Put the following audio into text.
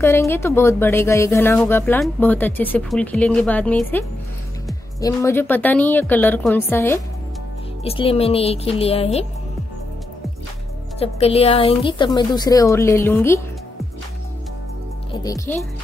करेंगे तो बहुत बढ़ेगा, ये घना होगा प्लांट, बहुत अच्छे से फूल खिलेंगे बाद में इसे। ये मुझे पता नहीं ये कलर कौन सा है, इसलिए मैंने एक ही लिया है। जब कलियां आएंगी तब मैं दूसरे और ले लूंगी। ये देखिए।